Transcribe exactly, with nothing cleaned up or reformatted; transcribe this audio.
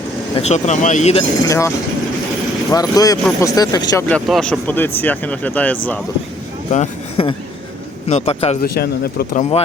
Якщо трамвай їде, його вартує пропустити хоча б для того, щоб подивитися, як він виглядає ззаду. Та? Ну, така ж, звичайно, не про трамвай.